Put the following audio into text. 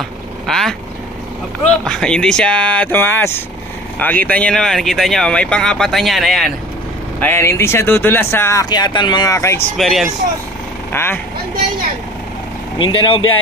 Ha? Approve. Hindi siya tumaas. Kita niyo naman, kita niyo, may pang-apatan yan, ayan. Ayan, hindi siya dudulas sa akyatan mga ka-experience. Ha? Mindanao biyahe.